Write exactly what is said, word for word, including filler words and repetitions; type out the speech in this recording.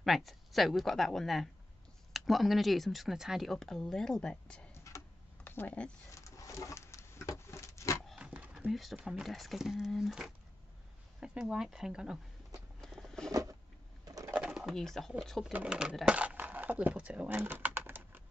Right, so we've got that one there. What I'm gonna do is I'm just gonna tidy it up a little bit with, oh, I moved stuff on my desk again. Where's my white pen gone? Oh, we used the whole tub, didn't we, the other day? Probably put it away.